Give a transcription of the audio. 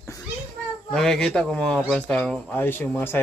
Nakikita ko mga Franstar, ayos yung mga.